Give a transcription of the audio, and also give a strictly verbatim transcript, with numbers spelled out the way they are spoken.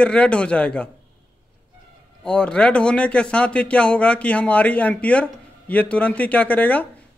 Red हो जाएगा। और रेड होने के साथ ही क्या होगा कि हमारी एम्पियर ये तुरंत ही क्या करेगा,